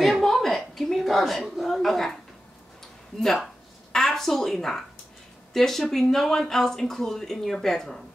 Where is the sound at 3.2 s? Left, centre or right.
Centre.